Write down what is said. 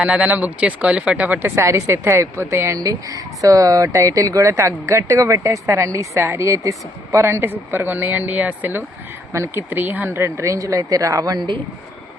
ధనాధన book చేసుకోవాలి, ఫటాఫట్ శారీస్ అయితే అయిపోతాయండి. సో టైటిల్ కూడా తగ్గట్టుగా పెట్టేస్తారండి. ఈ శారీ అయితే సూపర్ అంటే సూపర్గా ఉన్నాయండి. అసలు మనకి 300 రేంజ్లో అయితే రావండి.